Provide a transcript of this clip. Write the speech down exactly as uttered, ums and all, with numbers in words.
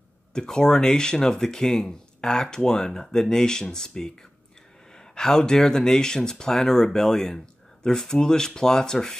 The Coronation of the King, Act one, The Nations Speak. How dare the nations plan a rebellion? Their foolish plots are